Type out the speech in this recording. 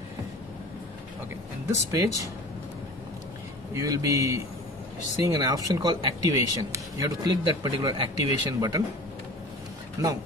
Okay, in this page you will be seeing an option called activation. You have to click that particular activation button. Now